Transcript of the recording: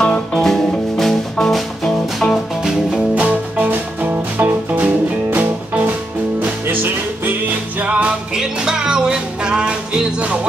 It's a big job getting by with 9 kids and a